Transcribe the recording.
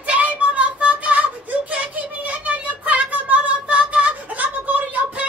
Day, motherfucker. You can't keep me in there, you cracker, motherfucker. And I'm gonna go to your